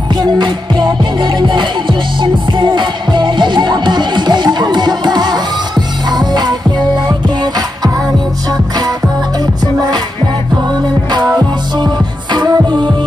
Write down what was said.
느낌 있게 빙글빙글 조심스럽게 흔들어봐, 흔들어봐. I like it, like it. 아닌 척하고 있지만 날 보는 너의 시선이.